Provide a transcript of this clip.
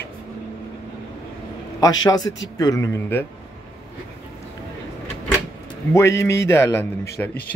Aşağısı tik görünümünde. Bu eğimi iyi değerlendirmişler. İşçi.